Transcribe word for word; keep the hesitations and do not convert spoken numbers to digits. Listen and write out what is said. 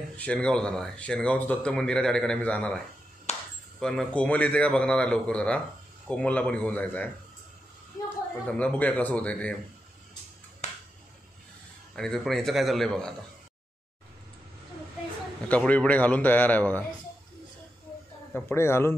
शेनगावला जाणार आहे. शेनगावचं दत्त मंदिर आहे, त्या ठिकाणी मी जाणार आहे. पण कोमल येते का बघणार आहे लवकर जरा. कोमलला पण घेऊन जायचं आहे. पण समजा बघूया कसं होतंय ते. आणि ते पण ह्याचं काय चाललंय बघा आता. कपडे बिपडे घालून तयार आहे बघा, कपडे घालून.